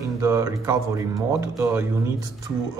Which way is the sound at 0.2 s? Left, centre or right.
Centre.